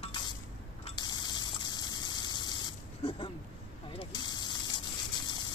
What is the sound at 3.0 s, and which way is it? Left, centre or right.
Speech, left.